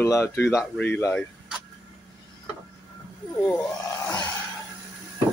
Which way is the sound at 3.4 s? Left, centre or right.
Centre.